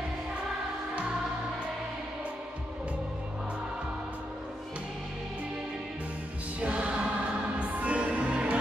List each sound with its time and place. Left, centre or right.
6.6 s music: right